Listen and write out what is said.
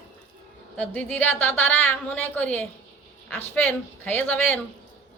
তা দিদিরা দাদারা মনে করিয়ে আসবেন, খাইয়ে যাবেন।